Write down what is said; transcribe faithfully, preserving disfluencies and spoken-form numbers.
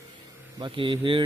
બાકી હીડ.